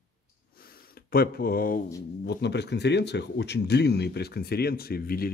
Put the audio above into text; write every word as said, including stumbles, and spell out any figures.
Пеп вот на пресс-конференциях, очень длинные пресс-конференции.